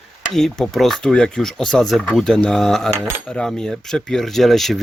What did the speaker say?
I po prostu jak już osadzę budę na ramię, przepierdzielę się.